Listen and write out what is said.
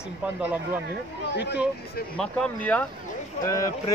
Simpan dalam ruang ini. Itu makam dia.